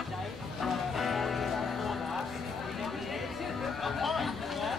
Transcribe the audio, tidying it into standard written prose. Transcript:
Date, 4 years before that, we never did. Yeah.